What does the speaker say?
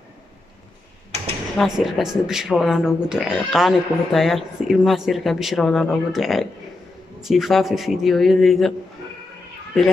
Ilmahaas yarkaa sida bisha Ramadaan loogu duceeyo, qaanay kugu tayaa si ilmahaas yarkaa bisha Ramadaan loogu duceeyo. Sii faafi fiidiyooyadeyda.